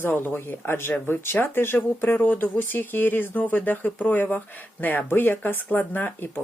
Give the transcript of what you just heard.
Зоології, адже вивчати живу природу в усіх її різновидах і проявах неабияка складна і